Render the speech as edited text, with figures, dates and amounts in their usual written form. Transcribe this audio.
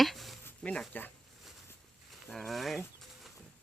ไม่หนักจ้ะ ไหน